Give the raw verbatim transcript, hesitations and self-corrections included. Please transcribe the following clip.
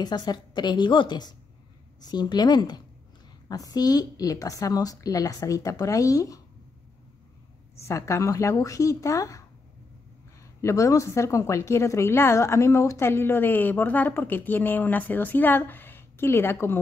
Es hacer tres bigotes, simplemente. Así le pasamos la lazadita por ahí, sacamos la agujita. Lo podemos hacer con cualquier otro hilado. A mí me gusta el hilo de bordar porque tiene una sedosidad que le da como